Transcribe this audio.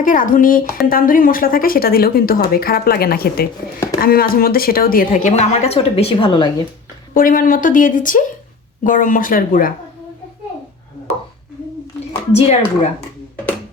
রাঁধুনি তান্দুরি মশলা থাকে সেটা দিলেও কিন্তু হবে, খারাপ লাগে না খেতে। আমি মাঝে মধ্যে সেটাও দিয়ে থাকি এবং আমার কাছে ওটা বেশি ভালো লাগে। পরিমাণ মতো দিয়ে দিচ্ছি গরম মশলার গুঁড়া, জিরার গুঁড়া।